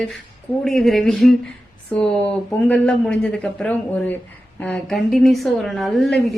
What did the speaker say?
கூடிய விரைவில். ஸோ பொங்கல்லாம் முடிஞ்சதுக்கப்புறம் ஒரு கண்டினியூஸாக ஒரு நல்ல வீடியோ.